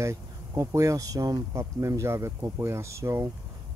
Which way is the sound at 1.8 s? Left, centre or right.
Right.